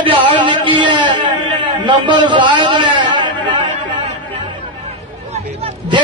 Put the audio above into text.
دیہاڑ نکی ہے، نمبر زائد نیں۔